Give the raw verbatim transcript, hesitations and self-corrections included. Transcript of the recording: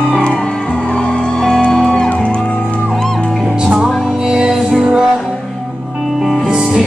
Your tongue is a rudder.